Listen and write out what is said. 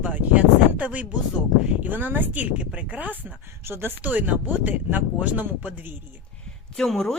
Гіацинтовий бузок, і вона настільки прекрасна, що достойна бути на кожному подвір'ї. В цьому році.